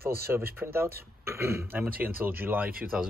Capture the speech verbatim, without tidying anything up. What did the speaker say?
Full service printout, M O T until July two thousand.